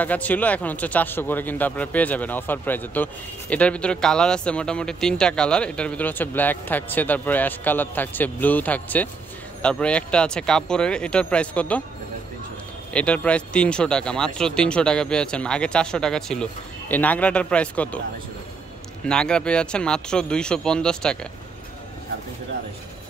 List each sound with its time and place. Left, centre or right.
0.0 s speech: centre
12.9 s speech: centre
19.0 s speech: centre